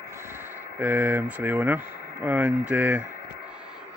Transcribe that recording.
for the owner, and.